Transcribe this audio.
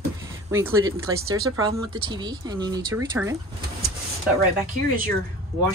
We include it in case there's a problem with the TV and you need to return it. But right back here is your wash.